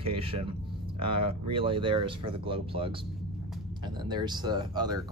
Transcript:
Relay there is for the glow plugs. And then there's the other